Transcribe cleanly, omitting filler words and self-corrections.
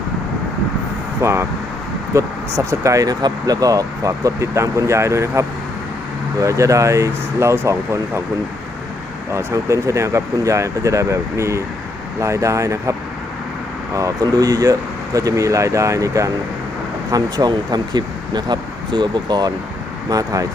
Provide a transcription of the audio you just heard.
ฝาก กด Subscribe นะครับ แล้วก็ฝากกดติดตามคุณยายด้วยนะครับ เผื่อจะได้เราสองคนของคุณ ช่างต้น Channel กับคุณยายก็จะได้แบบมี รายได้นะครับ คนดูเยอะๆก็จะมีรายได้ในการ ทำช่องทำคลิปนะครับซื้ออุปกรณ์มาถ่าย